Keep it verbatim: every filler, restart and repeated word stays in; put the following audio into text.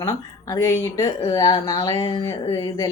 അത് കഴിഞ്ഞിട്ട് നാളെ ഇതെല്ലാം.